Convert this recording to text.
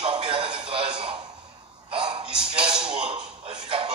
A perna de trás não, tá? E esquece o outro. Aí fica.